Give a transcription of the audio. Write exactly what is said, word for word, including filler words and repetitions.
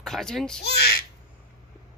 Cousins?